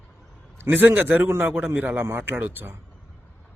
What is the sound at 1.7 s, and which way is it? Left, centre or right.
Speech, right.